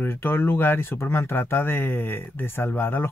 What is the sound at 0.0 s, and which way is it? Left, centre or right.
Speech, left.